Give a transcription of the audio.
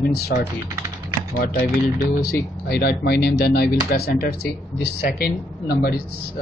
Been started. What I will do, see, I write my name, then I will press enter. See, this second number is